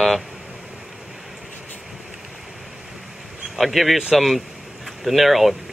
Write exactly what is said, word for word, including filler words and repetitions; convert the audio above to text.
Uh, I'll give you some dinero.